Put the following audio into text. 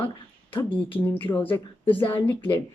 Tabii ki mümkün olacak. Özellikle.